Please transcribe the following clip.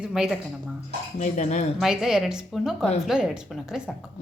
ಇದು ಮೈದಾ ಕಣಮ್ಮ. ಮೈದಾನ? ಮೈದಾ 2 spoon, cornflour 2 spoon ಹಾಕ್ರೆ ಸಾಕು.